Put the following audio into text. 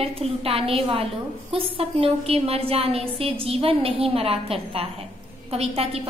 व्यर्थ लुटाने वालों, कुछ सपनों के मर जाने से जीवन नहीं मरा करता है। कविता की।